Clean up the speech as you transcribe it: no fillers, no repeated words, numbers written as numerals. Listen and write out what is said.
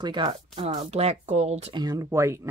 We got black, gold, and white.